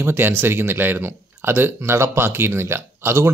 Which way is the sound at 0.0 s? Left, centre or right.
Right.